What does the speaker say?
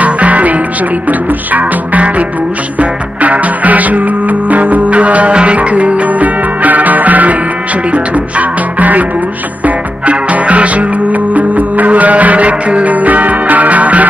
Mais je les touche, les bouge et joue avec eux. Mais je les touche, les bouge et joue avec eux.